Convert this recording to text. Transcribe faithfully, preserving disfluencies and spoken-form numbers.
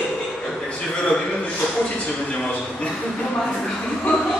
Jak się wyrobimy, to i pokłócić się będzie można. O matko.